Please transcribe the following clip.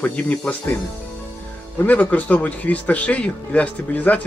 Подібні пластини. Вони використовують хвіст та шию для стабілізації.